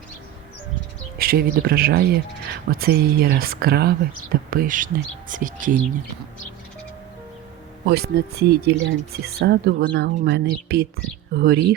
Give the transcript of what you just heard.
Що й відображає оце її яскраве та пишне цвітіння. Ось на цій ділянці саду вона у мене під горіх.